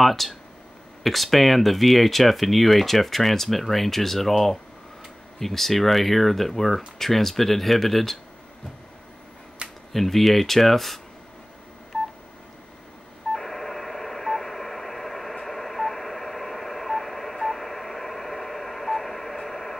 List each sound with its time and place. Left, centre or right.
0.0 s speech: centre
9.6 s a sound: right
9.9 s speech: centre
13.3 s radio: centre